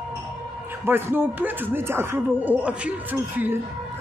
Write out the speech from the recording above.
Բայց Snow Paint, знаете, ach wel al viel zu viel.